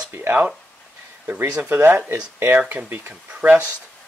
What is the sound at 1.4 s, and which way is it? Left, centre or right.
Speech, right.